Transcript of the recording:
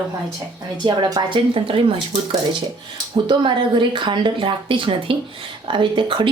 હોય છે અને જે આપણા પાચન તંત્રને મજબૂત કરે છે. હું તો મારા ઘરે ખાંડ રાખતી જ નથી. આવી રીતે ખડી.